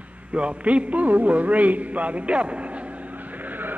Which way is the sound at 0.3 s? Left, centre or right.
Right.